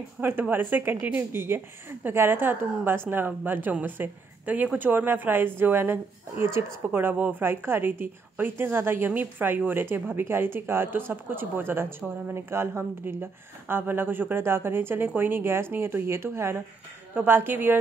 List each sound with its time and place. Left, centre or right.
0.2 s a woman's voice: right